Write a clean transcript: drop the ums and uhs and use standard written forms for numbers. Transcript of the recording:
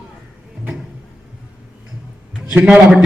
Chinnalapatti.